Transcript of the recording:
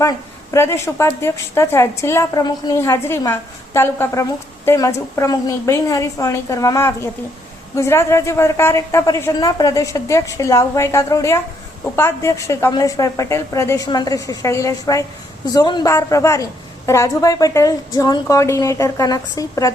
પણ પ્રદેશ ઉપાધ્યક્ષ તથા જિલ્લા પ્રમુખની હાજરીમાં તાલુકા પ્રમુખ તેમજ ઉપપ્રમુખની બિનહરીફ વરણી કરવામાં આવી હતી. ગુજરાત રાજ્ય પત્રકાર એકતા પરિષદના પ્રદેશ અધ્યક્ષ લાભુભાઈ કાતરોડિયા, ઉપાધ્યક્ષ શ્રી કમલેશભાઈ પટેલ, પ્રદેશ મંત્રી શ્રી શૈલેષભાઈ, ઝોન 12 પ્રભારી રાજુભાઈ પટેલ, ઝોન કોઓર્ડિનેટર કનકસિંહ.